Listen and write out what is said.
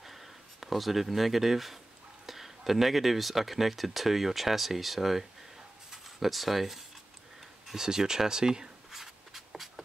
Positive, negative. The negatives are connected to your chassis, so let's say this is your chassis.